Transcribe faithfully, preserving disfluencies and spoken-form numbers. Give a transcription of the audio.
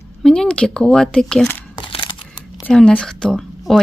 Манюнькі котики. Це у нас хто?